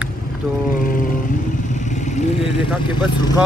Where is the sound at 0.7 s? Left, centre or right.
Left.